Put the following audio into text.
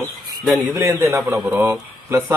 தென் இதுல இருந்து என்ன பண்ண போறோம்? பிளஸ்.